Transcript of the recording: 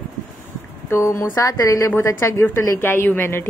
तो मूसा, तेरे लिए बहुत अच्छा गिफ्ट लेके आई हूँ मैंने।